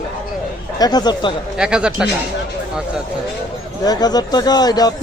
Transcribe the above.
1000 টাকা। 1000 টাকা। আচ্ছা আচ্ছা। 1000 টাকা এটা।